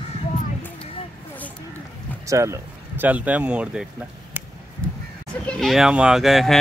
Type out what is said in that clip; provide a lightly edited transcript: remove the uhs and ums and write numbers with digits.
चलो चलते हैं मोर देखना। ये हम आ गए हैं।